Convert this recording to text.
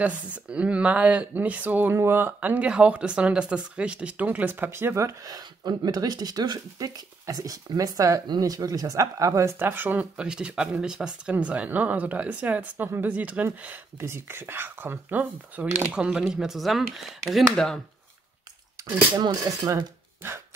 Dass es mal nicht so nur angehaucht ist, sondern dass das richtig dunkles Papier wird und mit richtig dick, also ich messe da nicht wirklich was ab, aber es darf schon richtig ordentlich was drin sein, ne? Also da ist ja jetzt noch ein bisschen drin, ein bisschen, ach komm, ne? So jung kommen wir nicht mehr zusammen. Rinder. Jetzt stellen wir uns erstmal